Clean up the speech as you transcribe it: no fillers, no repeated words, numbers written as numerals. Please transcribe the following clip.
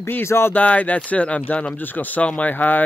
Bees all die. That's it. I'm done. I'm just going to sell my hive.